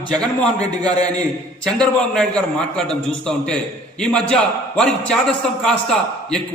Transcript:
జగన్మోహన్ రెడ్డి గారే అని చంద్రబాబు నాయుడు గారు మాట్లాడడం చూస్తూ ఉంటే ఈ మధ్య వారికి చేదస్తం కాస్త ఎక్కువ.